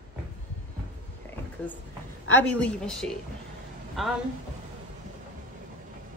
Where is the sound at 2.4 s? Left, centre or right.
Centre.